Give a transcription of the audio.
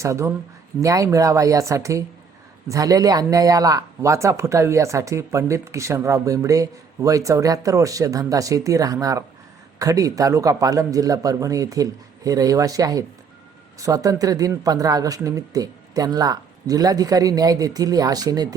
साधून न्याय मिळावा यासाठी, झालेल्या अन्यायाला वाचा फुटावी यासाठी पंडित किशनराव बेंबडे, वय 74 वर्ष, धंदा शेती, राहणार खडी, तालुका पालम, जिल्हा परभणी येथील हे रहिवासी आहेत. स्वातंत्र्य दिन 15 ऑगस्ट निमित्त त्यांना जिल्हाधिकारी न्याय देतील या आशेने.